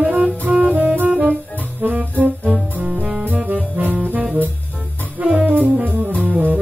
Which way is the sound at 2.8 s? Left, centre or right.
Centre.